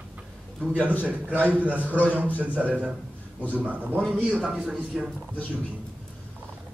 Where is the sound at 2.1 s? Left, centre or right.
Right.